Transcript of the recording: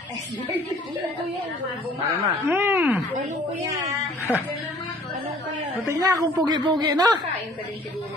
Pati nga kung pugi-pugi na. Kain ka din siguro.